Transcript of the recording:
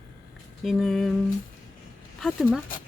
얘는 파드마?